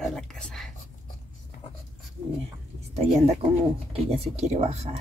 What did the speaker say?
A la casa. Miren, esta ya anda como que ya se quiere bajar.